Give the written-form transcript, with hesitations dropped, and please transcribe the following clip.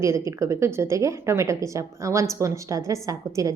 ಕುದಿಯೋದಕ್ಕೆ ಇಟ್ಕೋಬೇಕು. ಜೊತೆಗೆ tomato ketchup 1 spoon ಅಷ್ಟಾದರೆ ಸಾಕು, ತೀರ.